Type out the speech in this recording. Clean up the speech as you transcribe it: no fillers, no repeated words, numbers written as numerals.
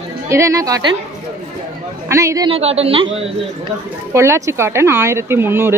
இது என்ன காட்டன் அண்ணா? இது என்ன காட்டன்னா? பொள்ளாச்சி காட்டன் 1300.